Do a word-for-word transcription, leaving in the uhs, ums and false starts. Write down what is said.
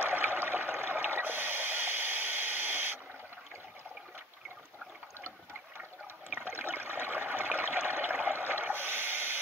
(no speech)